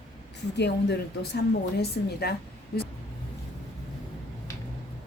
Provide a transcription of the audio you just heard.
두 개 오늘은 또 삽목을 했습니다.